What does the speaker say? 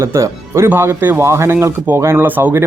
ഒരു ഭാഗത്തെ വാഹനങ്ങൾക്ക് പോകാനുള്ള സൗകര്യം.